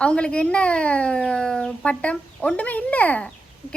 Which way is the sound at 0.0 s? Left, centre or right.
Left.